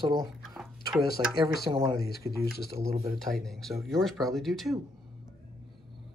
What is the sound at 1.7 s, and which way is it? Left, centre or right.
Speech, centre.